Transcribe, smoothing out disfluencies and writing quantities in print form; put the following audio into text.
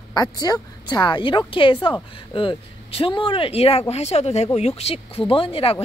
맞지요? 자, 이렇게 해서 주물이라고 하셔도 되고 69번이라고.